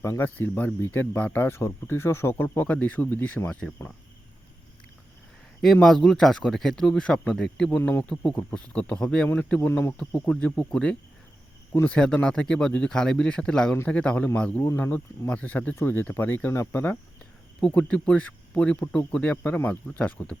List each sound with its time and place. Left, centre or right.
0.0 s speech: left
5.6 s a man's voice: centre
7.8 s speech: left
8.0 s a man's voice: centre; by 9.9 s left
10.0 s a man's voice: centre
17.6 s a man's voice: centre